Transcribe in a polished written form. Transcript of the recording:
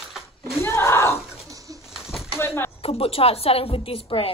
Yuck! Where's my kombucha? Starting with this bread.